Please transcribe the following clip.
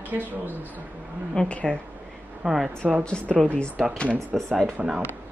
Casseroles and stuff. Okay. All right, so I'll just throw these documents to the side for now.